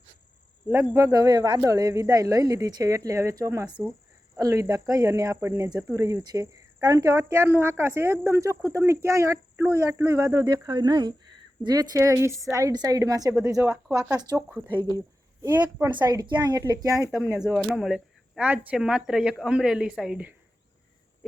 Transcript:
લગભગ હવે વાદળે વિદાય લઈ લીધી છે, એટલે હવે ચોમાસું અલવિદા કહી અને આપણને જતું રહ્યું છે. કારણ કે અત્યારનું આકાશ એકદમ ચોખ્ખું, તમને ક્યાંય આટલું આટલું વાદળ દેખાય નહીં. જે છે એ સાઈડ સાઈડમાં છે બધું. જો આખું આકાશ ચોખ્ખું થઈ ગયું, એક પણ સાઈડ ક્યાંય એટલે ક્યાંય તમને જોવા ન મળે. આ જ છે માત્ર એક અમરેલી સાઈડ.